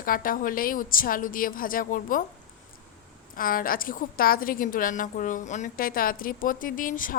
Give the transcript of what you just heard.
কাটা হলেই উচ্ছে আলু দিয়ে ভাজা করব। আর আজকে খুব তাড়াতাড়ি কিন্তু রান্না করবো, অনেকটাই তাড়াতাড়ি। প্রতিদিন।